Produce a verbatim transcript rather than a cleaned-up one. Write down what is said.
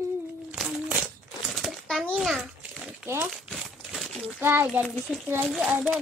Pertamina. Oke. Buka, dan di situ lagi ada.